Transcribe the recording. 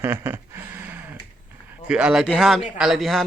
คืออะไรที่ห้ามอะไรที่ห้าม